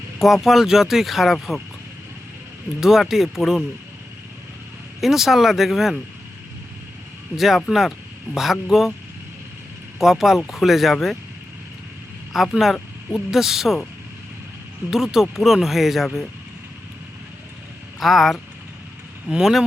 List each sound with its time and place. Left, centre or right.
0.2 s speech: centre
2.8 s speech: centre
4.9 s speech: centre
7.3 s speech: centre
10.0 s speech: centre
12.3 s speech: centre
14.8 s speech: centre
18.0 s speech: centre